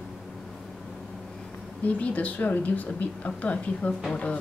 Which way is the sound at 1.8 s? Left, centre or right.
Left.